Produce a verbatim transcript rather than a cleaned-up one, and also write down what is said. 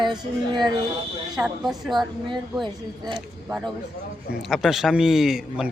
মেয়ের সাত বছর, মেয়ের বয়স হয়েছে বারো বছর। হুম, আপনার স্বামী মানে।